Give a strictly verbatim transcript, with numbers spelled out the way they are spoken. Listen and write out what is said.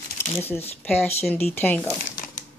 And this is Passion de Tango.